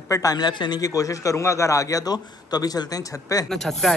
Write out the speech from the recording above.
पे time lapse लेने की कोशिश करूंगा, अगर आ गया तो। अभी चलते हैं छत पे। ना छत पे।